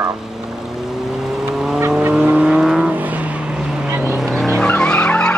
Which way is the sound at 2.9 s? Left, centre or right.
Right.